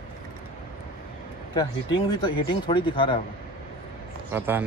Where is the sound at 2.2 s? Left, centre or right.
Centre.